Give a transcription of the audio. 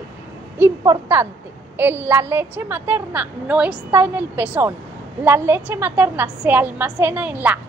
Importante, la leche materna no está en el pezón. La leche materna se almacena en la